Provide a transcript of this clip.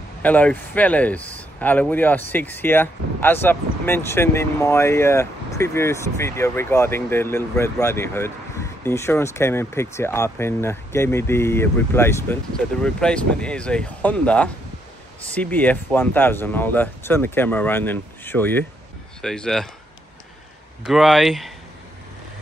Hello fellas, Alan with R6 here. As I've mentioned in my previous video regarding the Little Red Riding Hood, the insurance came and picked it up and gave me the replacement. So the replacement is a Honda CBF 1000. I'll turn the camera around and show you. So it's a grey.